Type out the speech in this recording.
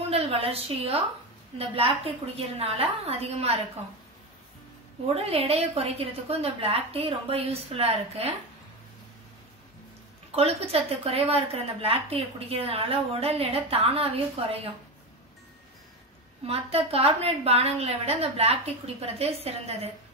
தூண்டல் வளர்ச்சியும் இந்த பிளாக் டீ குடிக்கிறதுனால அதிகமாக இருக்கும். உடல் எடையை குறைக்கிறதுக்கும் இந்த பிளாக் டீ ரொம்ப யூஸ்ஃபுல்லாக இருக்கு. கொழுப்பு சத்து குறைவாக இருக்கிற இந்த பிளாக் டீயை குடிக்கிறதுனால உடல் எடை தானாகவே குறையும். மற்ற கார்பனேட் பானங்களை விட இந்த பிளாக் டீ குடிப்பது சிறந்தது.